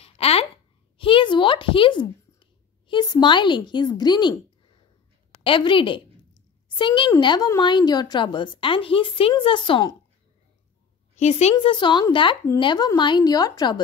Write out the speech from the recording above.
And he is what? He's smiling, he's grinning every day, singing "Never mind your troubles." And he sings a song. He sings a song that never mind your troubles.